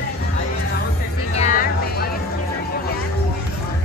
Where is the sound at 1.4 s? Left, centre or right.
Left.